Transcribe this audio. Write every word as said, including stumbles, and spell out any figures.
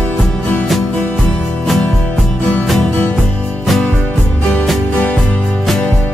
(no speech)